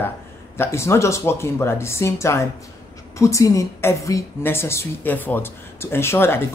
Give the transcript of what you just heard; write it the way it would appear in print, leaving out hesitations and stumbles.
That it's not just working, but at the same time putting in every necessary effort to ensure that the